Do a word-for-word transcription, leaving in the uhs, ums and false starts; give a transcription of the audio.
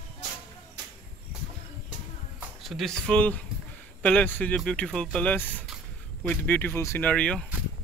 So this full palace is a beautiful palace with beautiful scenario.